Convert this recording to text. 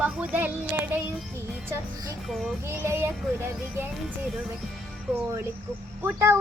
ಬಹುದೆಲ್ಲೆಡೆಯು ಕೀಚಕ್ಕಿ ಕೋಗಿಲೆಯ ಕುರವಿಗೆಂಜಿರುವೆ ಕೋಳಿ ಕುಕ್ಕುಟ.